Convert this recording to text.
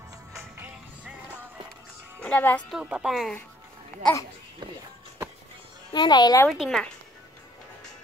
Ahora vas tú, papá. Mira, la última.